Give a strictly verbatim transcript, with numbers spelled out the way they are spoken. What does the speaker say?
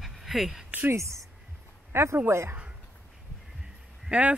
Hey, trees everywhere.